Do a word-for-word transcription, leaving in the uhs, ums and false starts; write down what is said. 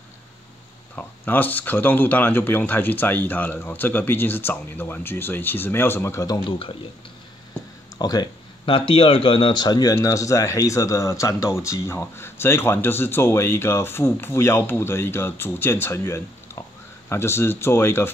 好，然后可动度当然就不用太去在意它了哦，这个毕竟是早年的玩具，所以其实没有什么可动度可言。OK，那第二个呢，成员呢是在黑色的战斗机哈，这一款就是作为一个腹腹腰部的一个组件成员，好，那就是作为一个。